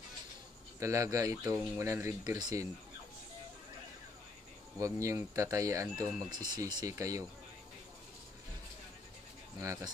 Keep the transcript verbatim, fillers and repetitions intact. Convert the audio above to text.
Talaga itong one hundred percent. Huwag niyong tatayaan to, magsisisi kayo mga.